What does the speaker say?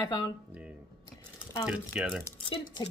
iPhone. Yeah. Get it together. Get it together.